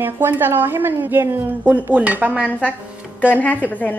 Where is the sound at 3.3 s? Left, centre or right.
Left.